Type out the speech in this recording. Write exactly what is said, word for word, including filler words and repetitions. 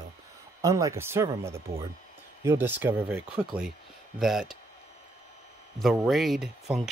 Unlike a server motherboard, you'll discover very quickly that the RAID function.